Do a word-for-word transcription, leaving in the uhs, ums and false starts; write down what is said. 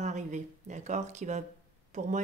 Arriver, d'accord? Qui va pour moi.